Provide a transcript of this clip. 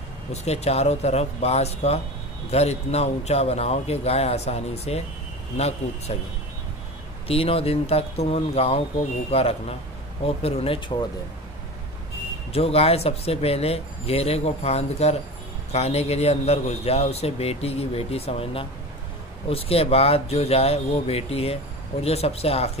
उसके चारों तरफ बांस का घर इतना ऊंचा बनाओ कि गाय आसानी से न कूद सके। तीनों दिन तक तुम उन गायों को भूखा रखना और फिर उन्हें छोड़ देना। जो गाय सबसे पहले घेरे को फांद कर खाने के लिए अंदर घुस जाए उसे बेटी की बेटी समझना। उसके बाद जो जाए वो बेटी है और जो सबसे आखिर।